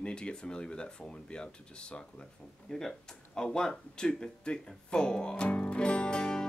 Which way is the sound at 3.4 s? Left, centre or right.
Centre.